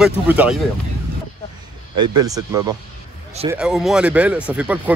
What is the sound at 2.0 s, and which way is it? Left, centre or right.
Speech, centre.